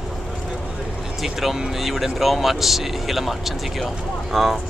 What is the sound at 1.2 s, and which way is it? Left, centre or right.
Speech, centre.